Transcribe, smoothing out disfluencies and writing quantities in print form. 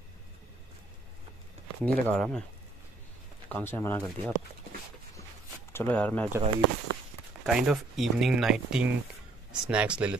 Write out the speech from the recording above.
नहीं लगा रहा मैं, कांग से मना कर दिया। चलो यार मैं जरा kind of evening nighting snacks ले लेता।